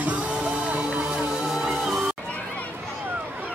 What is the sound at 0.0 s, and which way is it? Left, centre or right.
Music, right.